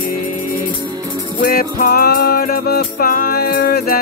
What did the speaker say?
We're part of a fire that